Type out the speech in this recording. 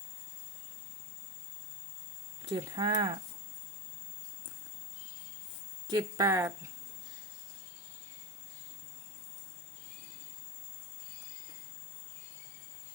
75 78